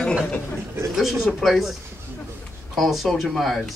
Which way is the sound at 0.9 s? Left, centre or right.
Centre.